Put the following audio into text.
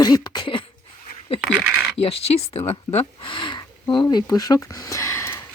Рибки. Я ж чистила, да? Ой, пушок.